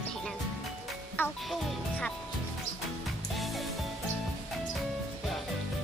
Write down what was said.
ไปให้นาง เอากุ้งครับ